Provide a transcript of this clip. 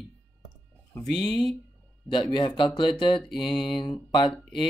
V that we have calculated in part A.